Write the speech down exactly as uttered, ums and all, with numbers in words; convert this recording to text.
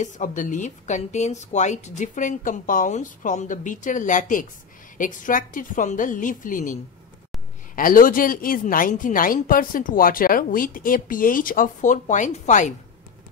Of the leaf contains quite different compounds from the bitter latex extracted from the leaf lining. Aloe gel is ninety-nine percent water with a pH of four point five.